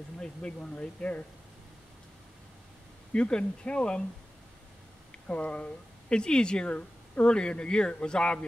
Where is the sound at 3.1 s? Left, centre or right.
Centre.